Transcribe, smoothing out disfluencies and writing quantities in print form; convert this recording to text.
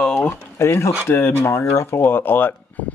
I didn't hook the monitor up all that.